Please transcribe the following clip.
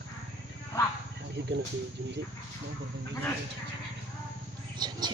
Hindi ka na si Junji. Junji.